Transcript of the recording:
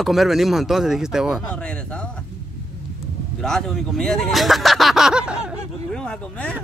A comer venimos entonces, dijiste vos. No regresaba. Gracias por mi comida, dije yo. Porque fuimos a comer.